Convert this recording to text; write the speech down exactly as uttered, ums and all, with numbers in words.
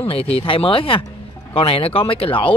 Này thì thay mới ha. Con này nó có mấy cái lỗ.